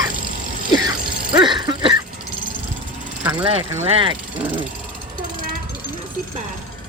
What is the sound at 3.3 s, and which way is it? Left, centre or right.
Speech, centre.